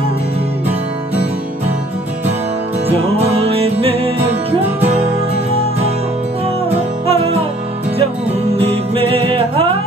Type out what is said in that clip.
Don't leave me dry. Don't leave me high.